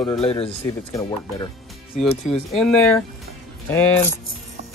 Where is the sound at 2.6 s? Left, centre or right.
Centre.